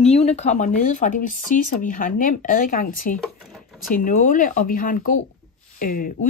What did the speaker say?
Knivene kommer nedefra, det vil sige, at vi har nem adgang til nåle, og vi har en god.